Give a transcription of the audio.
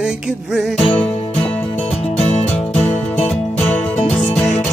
Make it rain. Let's make it.